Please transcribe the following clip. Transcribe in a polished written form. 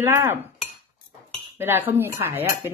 ลาบ เวลาเขามีขายอะเป็น